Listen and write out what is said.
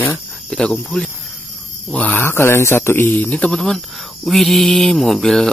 Ya, kita kumpulin. Wah, kalau yang satu ini teman-teman, widih, mobil.